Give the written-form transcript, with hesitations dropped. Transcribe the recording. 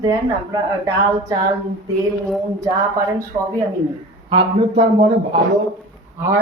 দেন, আপনার ডাল, চাল, তেল, নুন যা পারেন সবই আমি নিই। আপনি তার মনে ভালো।